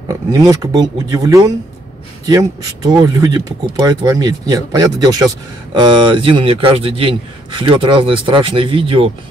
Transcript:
Немножко был удивлен тем, что люди покупают в Америке. Нет, понятное дело, сейчас Зина мне каждый день шлет разные страшные видео.